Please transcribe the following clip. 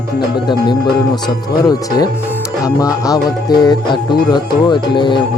બધા મેમ્બરોનો સથવારો છે. આમાં આ વખતે આ ટૂર હતો એટલે.